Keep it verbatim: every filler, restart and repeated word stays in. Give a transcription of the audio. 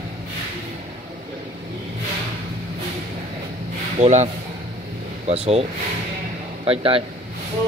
Vô lăng, quả số, phanh tay.